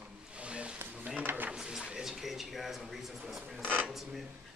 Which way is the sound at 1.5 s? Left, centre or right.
Centre.